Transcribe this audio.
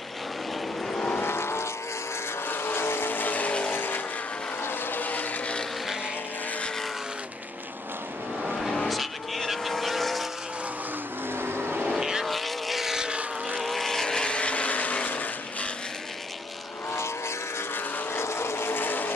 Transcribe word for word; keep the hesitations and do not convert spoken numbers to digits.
So McKeon up to third spot. Here.